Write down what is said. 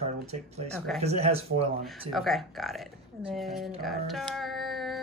Card will take place. Okay. Because it has foil on it too. Okay, got it. And then got dark.